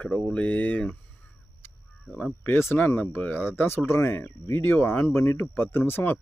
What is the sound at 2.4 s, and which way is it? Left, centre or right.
Speech, left.